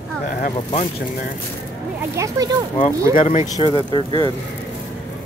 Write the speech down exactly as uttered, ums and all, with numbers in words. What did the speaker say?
Oh. I have a bunch in there. I guess we don't need Well, we got to make sure that they're good.